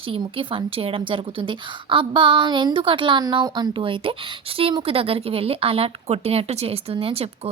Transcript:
Sreemukhi fun చేయడం జరుగుతుంది. అబ్బా ఎందుకు అట్లా అన్నావు అంటూ అయితే శ్రీముఖి దగ్గరికి వెళ్ళి అలా కొట్టినట్టు చేస్తుంది అని చెప్పుకో.